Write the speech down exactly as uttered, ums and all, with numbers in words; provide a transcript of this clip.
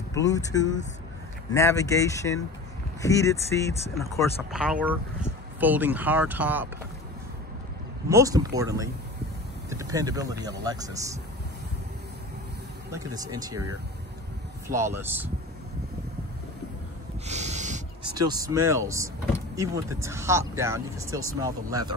Bluetooth, navigation, heated seats, and of course a power folding hardtop. Most importantly, the dependability of a Lexus. Look at this interior, flawless. Still smells, even with the top down, you can still smell the leather.